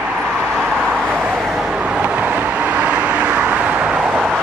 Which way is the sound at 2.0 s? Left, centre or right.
Centre.